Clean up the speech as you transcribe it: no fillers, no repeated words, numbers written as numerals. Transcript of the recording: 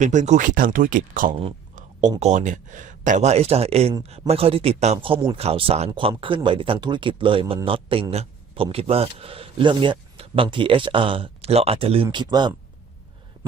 เป็นเพื่อนคู่คิดทางธุรกิจขององค์กรเนี่ย แต่ว่า HR เองไม่ค่อยได้ติดตามข้อมูลข่าวสารความเคลื่อนไหวในทางธุรกิจเลยมัน nothing นะ ผมคิดว่าเรื่องเนี้ยบางที HR เราอาจจะลืมคิดว่า